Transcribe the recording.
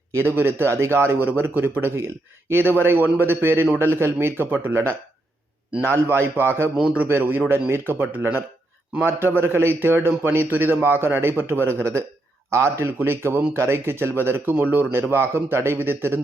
இதுகுறித்து அதிகாரி ஒருவர் குறிப்பிடுகையில், இதுவரை 9 பேரின் உடல்கள் மீட்கப்பட்டுள்ளன. நல்வாய்ப்பாக 3 பேர் உயிருடன் மீட்கப்பட்டுள்ளனர். மற்றவர்களை தேடும் பணி துரிதமாக நடைபெற்று வருகிறது. ஆற்றில் குளிக்கவும் கரைக்கு செல்வதற்கும் உள்ளூர் நிர்வாகம் தடை விதித்திருந்தது.